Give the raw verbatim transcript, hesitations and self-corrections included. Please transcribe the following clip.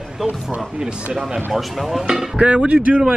Don't front. You gonna sit on that marshmallow? Grant, what'd you do to my